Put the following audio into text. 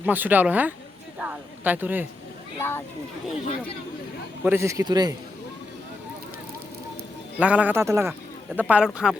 মাছ ছুটে আলো। হ্যাঁ, তাই তো রে, করেছিস কি তুই রে? লাগা লাগা, তাতে লাগা। এটা পাইলট খাপ।